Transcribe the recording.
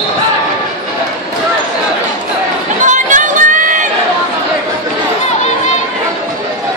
Come on, Nolan!